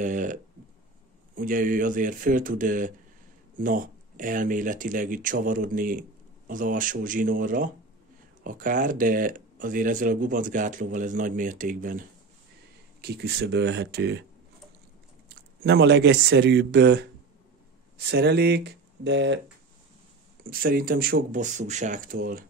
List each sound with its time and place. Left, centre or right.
0.0 s speech: right
15.6 s speech: right
20.4 s speech: right